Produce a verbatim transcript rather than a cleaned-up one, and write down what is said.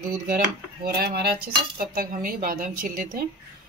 दूध गर्म हो रहा है हमारा अच्छे से, तब तक हम ये बादाम छील लेते हैं।